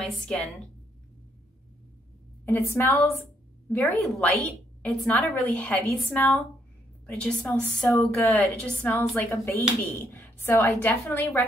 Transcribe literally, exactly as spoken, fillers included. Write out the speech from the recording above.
My skin. And it smells very light. It's not a really heavy smell, but it just smells so good. It just smells like a baby. So I definitely recommend.